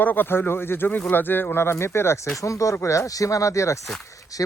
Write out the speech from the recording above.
বড় কথা হইলো এই যে জমিগুলা যে ওনারা মেপে রাখছে, সুন্দর করে সীমানা দিয়ে রাখছে।